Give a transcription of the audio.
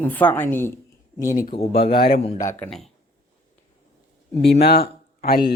ഇൻഫഅനി, നീ എനിക്ക് ഉപകാരമുണ്ടാക്കണേ. ബിമാ.